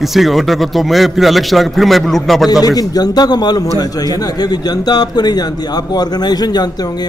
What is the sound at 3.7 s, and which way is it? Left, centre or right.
A man's voice, left.